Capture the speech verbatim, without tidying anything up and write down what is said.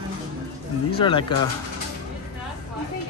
And these are like a